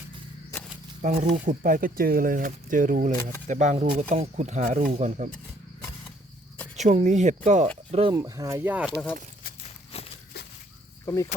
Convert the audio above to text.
บางรูขุดไปก็เจอเลยครับ เจอรูเลยครับ แต่บางรูก็ต้องขุดหารูก่อนครับ ช่วงนี้เห็ดก็เริ่มหายากแล้วครับ ก็มี